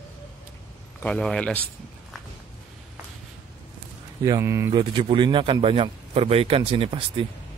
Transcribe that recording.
Kalau LS yang 270 ini akan banyak perbaikan sini pasti.